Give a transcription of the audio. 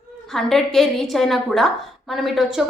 100K reach అయినా కూడా మనం ఇటు వచ్చి.